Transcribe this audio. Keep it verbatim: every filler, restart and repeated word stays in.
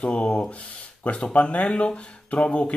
Questo pannello. Trovo che